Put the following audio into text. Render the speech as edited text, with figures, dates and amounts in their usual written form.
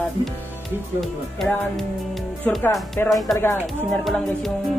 Kailangan sure ka. Pero ayun talaga, sinare ko lang guys yung